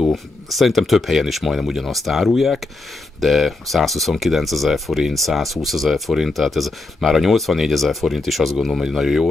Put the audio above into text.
Szerintem több helyen is majdnem ugyanazt árulják, de 129 ezer forint, 120 ezer forint, tehát ez már a 84 ezer forint is azt gondolom, hogy nagyon jó.